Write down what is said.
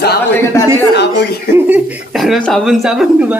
साबुन लेकर डालेगा। साबुन साबुन।